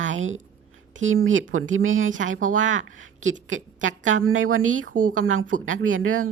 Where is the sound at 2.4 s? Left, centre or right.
Right.